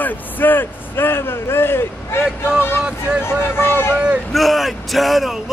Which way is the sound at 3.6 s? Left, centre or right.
Left.